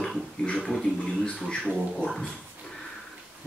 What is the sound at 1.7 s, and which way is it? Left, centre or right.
Speech, centre.